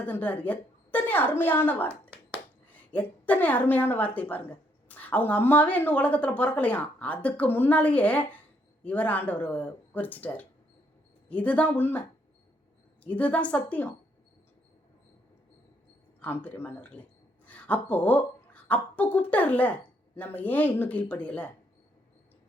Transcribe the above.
என்றார். எத்தனை அருமையான வார்த்தை, எத்தனை அருமையான வார்த்தை பாருங்க. அவங்க அம்மாவே இன்னும் உலகத்தில் பிறக்கலையாம், அதுக்கு முன்னாலேயே இவர் ஆண்டவர் குறிச்சிட்டார். இதுதான் உண்மை, இதுதான் சத்தியம். ஆம் பிரியமானவர்களே, அப்போ கூப்பிட்டார்ல, நம்ம ஏன் இன்னும் கீழ்ப்படியலை?